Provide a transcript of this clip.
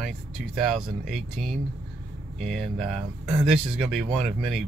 9th, 2018, and this is going to be one of many